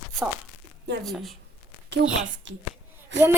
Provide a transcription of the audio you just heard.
Co? Nie wiem. Kiełbaski. Jemy.